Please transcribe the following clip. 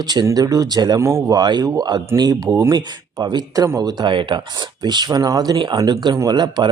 చంద్రుడు, జలము, వాయువు, అగ్ని, భూమి పవిత్రమవుతాయట. విశ్వనాథుని అనుగ్రహం వల్ల.